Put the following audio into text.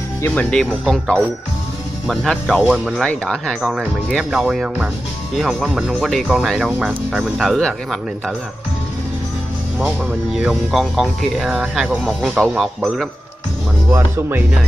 Với mình đi một con trụ, mình hết trụ rồi mình lấy đỡ hai con này mình ghép đôi nha các bạn, chứ không có mình không có đi con này đâu các bạn. Tại mình thử à, cái mạnh mình thử à. Mốt mình dùng con kia, hai con, một con trụ một bự lắm, mình quên số mi nữa.